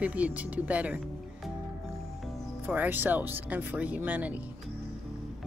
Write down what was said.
Contribute to do better for ourselves and for humanity.